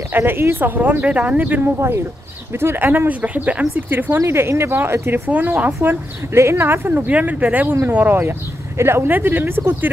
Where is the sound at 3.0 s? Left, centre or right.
Right.